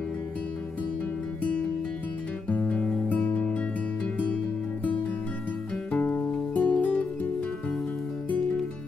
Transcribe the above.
(no speech)